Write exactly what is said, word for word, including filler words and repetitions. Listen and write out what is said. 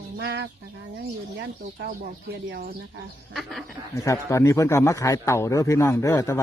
มากนะคะยังยืนยันตัวเก้าบอกเพียเดียวนะคะ นะครับ ตอนนี้เพิ่นก็มาขายเต่าเด้อพี่น้องเด้อแต่ว่า